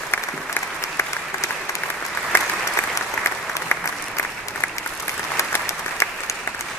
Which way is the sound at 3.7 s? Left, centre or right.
Left.